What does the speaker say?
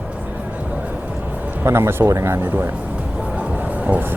ก็นำมาโชว์ในงานนี้ด้วย โอเค